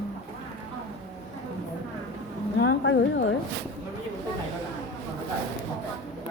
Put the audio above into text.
นะไปเฉยๆ